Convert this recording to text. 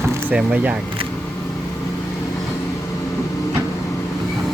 แซมไม่ยาก